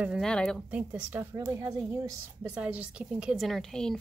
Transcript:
Other than that, I don't think this stuff really has a use besides just keeping kids entertained.